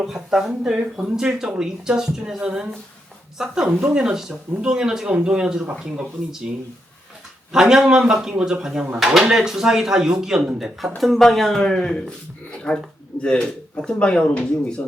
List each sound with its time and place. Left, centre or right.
0.0 s speech: centre
7.5 s speech: centre